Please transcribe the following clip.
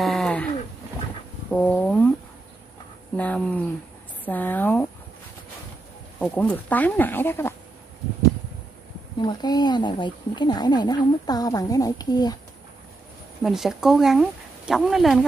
3, 4, 5, 6. Ồ, cũng được 8 nải đó các bạn. Nhưng mà cái này vậy, cái nải này nó không có to bằng cái nải kia. Mình sẽ cố gắng chống nó lên.